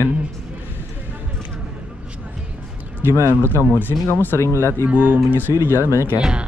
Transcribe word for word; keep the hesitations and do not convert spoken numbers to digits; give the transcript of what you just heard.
Gimana menurut kamu? Di sini kamu sering lihat ibu menyusui di jalan banyak ya? Ya.